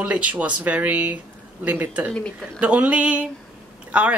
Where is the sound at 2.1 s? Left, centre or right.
Centre.